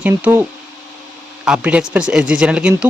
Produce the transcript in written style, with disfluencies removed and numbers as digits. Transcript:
কিন্তু update express HD channel কিন্তু।